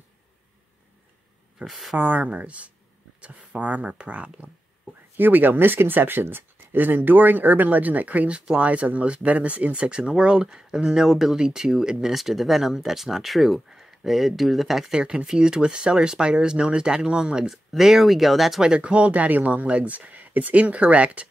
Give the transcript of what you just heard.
For farmers. It's a farmer problem. Here we go. Misconceptions. It is an enduring urban legend that crane flies are the most venomous insects in the world, have no ability to administer the venom. That's not true. Due to the fact that they are confused with cellar spiders known as daddy longlegs. There we go. That's why they're called daddy longlegs. It's incorrect.